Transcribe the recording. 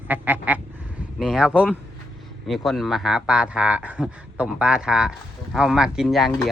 นี่ครับผม มีคนมาหาปลาทา ต้มปลาทาเอามากินอย่างเดียว